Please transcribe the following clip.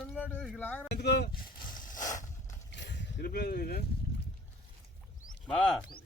ఎందుకు బా.